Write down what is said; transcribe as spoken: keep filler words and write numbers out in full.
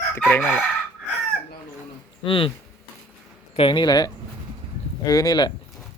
ตะแกรงนั่นแหละ อืม แกงนี่แหละ เออ นี่แหละ